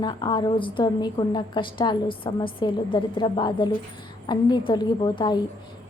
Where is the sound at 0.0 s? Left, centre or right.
Centre.